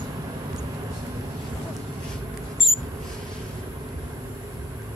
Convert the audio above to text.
(no speech)